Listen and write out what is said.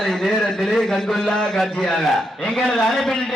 நேரத்திலே கண்கொள்ளா காட்சியாக எங்களது அழைப்பின்.